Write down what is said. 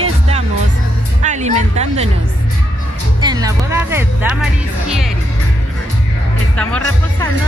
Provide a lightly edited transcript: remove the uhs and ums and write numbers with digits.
Estamos alimentándonos en la boda de Damaris y Eric. Estamos reposando.